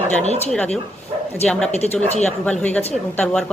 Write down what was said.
জানিয়েছি এর আগেও যে আমরা পেতে চলেছি, অ্যাপ্রুভাল হয়ে গেছে এবং তার ওয়ার্ক।